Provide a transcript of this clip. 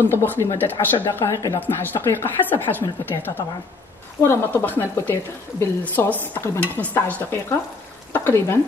تنطبخ لمدة 10 دقائق إلى 12 دقيقة حسب حجم البوتيتا طبعا. ورا ما طبخنا البوتيتا بالصوص تقريبا 15 دقيقة تقريبا.